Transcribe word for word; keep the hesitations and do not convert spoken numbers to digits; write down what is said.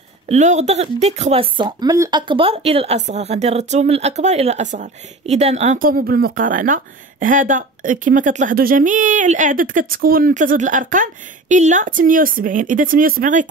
L'ordre décroissant، من الأكبر إلى الأصغر، غندير نرتبو من الأكبر إلى الأصغر. إذا غنقوموا بالمقارنة. هذا كما كتلاحظوا جميع الاعداد كتكون من ثلاثة الأرقام الا ثمانية وسبعين. إذا ثمانية وسبعين.